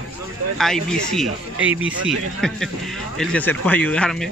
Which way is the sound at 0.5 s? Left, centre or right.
Centre.